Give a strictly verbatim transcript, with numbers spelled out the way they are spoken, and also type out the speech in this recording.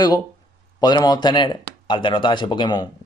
Luego podremos obtener, al derrotar a ese Pokémon.